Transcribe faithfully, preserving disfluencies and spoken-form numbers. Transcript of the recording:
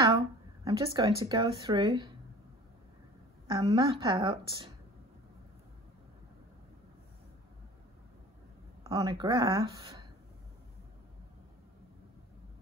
Now I'm just going to go through and map out on a graph.